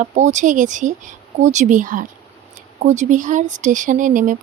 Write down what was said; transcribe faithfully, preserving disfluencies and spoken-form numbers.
পৌঁছে গেছি কুচবিহার। কুচবিহার স্টেশনে নেমে।